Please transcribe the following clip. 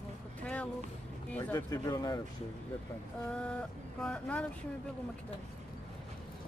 U hotelu. I A gde ti je bilo najlepše? Gde Pa najlepše mi je bilo u Makedoniji.